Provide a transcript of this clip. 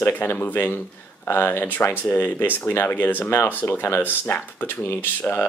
Instead of kind of moving and trying to basically navigate as a mouse, it'll kind of snap between each